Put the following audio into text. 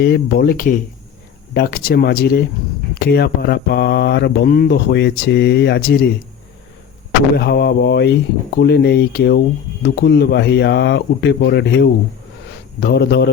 বলে কে ডাকছে মাঝিরে, খেয়া পারাপার বন্ধ হয়েছে আজিরে। পূবে হাওয়া বয়, কূলে নেই কেউ, দুকূল বাহিয়া উঠে পড়ে ঢেউ। ধর ধর।